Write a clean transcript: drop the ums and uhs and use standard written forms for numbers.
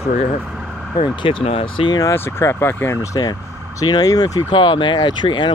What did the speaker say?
For hurting kids and all that. See, you know, that's the crap I can't understand. So, you know, even if you call, man, I treat animals.